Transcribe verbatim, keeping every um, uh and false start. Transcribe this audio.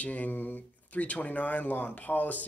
three twenty-nine Law and Policy.